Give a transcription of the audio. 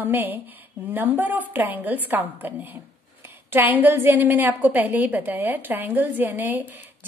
हमें number of triangles count करने हैं। ट्रायंगल्स यानी मैंने आपको पहले ही बताया, ट्रायंगल्स यानी।